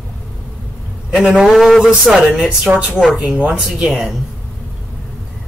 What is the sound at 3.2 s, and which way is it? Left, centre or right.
Speech, centre.